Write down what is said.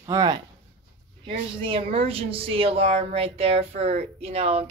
Alright. Here's the emergency alarm right there for, you know, in